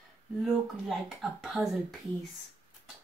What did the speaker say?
Look like a puzzle piece.